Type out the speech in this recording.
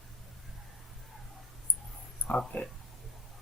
Okay.